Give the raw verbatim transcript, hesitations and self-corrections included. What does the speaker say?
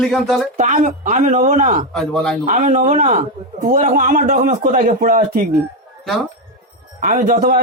কেন তাহলে? তা আমি আমি নেবো না। আজ বল, আমি নেবো। আমি নেবো না। তুই ওরকম আমার ডকুমেন্টস কোথায় গিয়ে পড়া ঠিক নেই। কেন? আমি যতবার।